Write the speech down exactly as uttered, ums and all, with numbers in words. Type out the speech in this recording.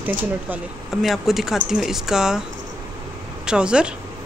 चुनट वाले। अब मैं आपको दिखाती हूँ इसका ट्राउज़र।